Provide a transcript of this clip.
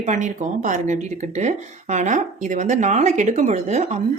பண்ணியிருக்கோம் பாருங்கள் எப்படி இருக்குன்ட்டு. ஆனால் இது வந்து நாளைக்கு எடுக்கும் பொழுது அந்த